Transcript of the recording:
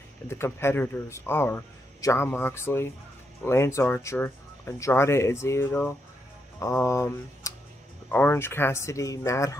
And the competitors are Jon Moxley, Lance Archer, Andrade El Idolo, Orange Cassidy, Matt.